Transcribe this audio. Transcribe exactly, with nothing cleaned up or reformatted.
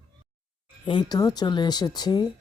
এই তো চলে এসেছি।